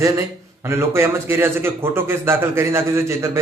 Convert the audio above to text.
નહીં. અને લોકો એમ જ કહી રહ્યા છે કે ખોટો કેસ દાખલ કરી નાખ્યો છે ચૈતરભાઈ.